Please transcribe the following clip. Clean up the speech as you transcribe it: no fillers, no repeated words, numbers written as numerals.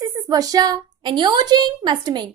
This is Varsha and you're watching Mastermind.